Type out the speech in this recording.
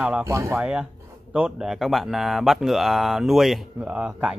Là khoang khoái tốt để các bạn bắt ngựa nuôi, ngựa cảnh.